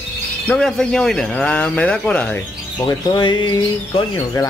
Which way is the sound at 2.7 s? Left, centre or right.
Left.